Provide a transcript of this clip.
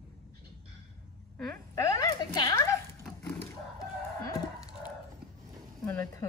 ទៅណាទៅចោលណាមិននៅធ្វើ។